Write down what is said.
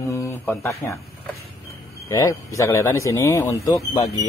kontaknya. Oke, bisa kelihatan di sini untuk bagian.